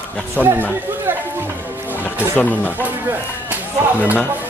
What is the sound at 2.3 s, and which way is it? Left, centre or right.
Speech, left.